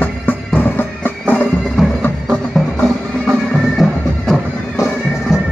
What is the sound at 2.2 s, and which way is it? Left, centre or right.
Music, centre.